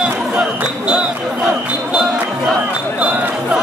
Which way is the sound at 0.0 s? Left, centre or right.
Centre.